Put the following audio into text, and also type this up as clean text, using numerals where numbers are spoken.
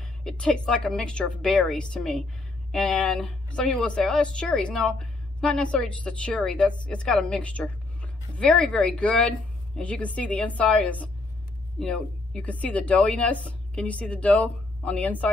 It tastes like a mixture of berries to me. And some people will say, oh, that's cherries. No, it's not necessarily just a cherry. It's got a mixture. Very, very good. As you can see, the inside is, you know, you can see the doughiness. Can you see the dough on the inside?